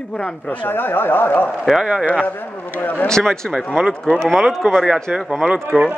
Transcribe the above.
Porami, proszę. Ja. Ja. Trzymaj, trzymaj, pomalutku, pomalutku, wariacie, pomalutku.